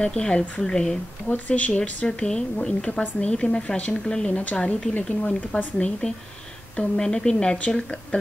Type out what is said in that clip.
कि हेल्पफुल रहे। बहुत से शेड्स जो थे वो इनके पास नहीं थे। मैं फैशन कलर लेना चाह रही थी लेकिन वो इनके पास नहीं थे, तो मैंने फिर नेचुरल।